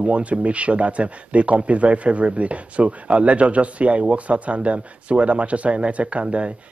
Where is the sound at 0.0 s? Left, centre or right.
Right.